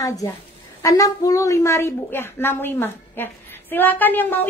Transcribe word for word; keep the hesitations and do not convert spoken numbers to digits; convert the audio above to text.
Aja. enam puluh lima ribu ya, enam puluh lima ya. Silakan yang mau.